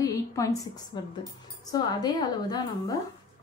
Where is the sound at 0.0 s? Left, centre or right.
Centre.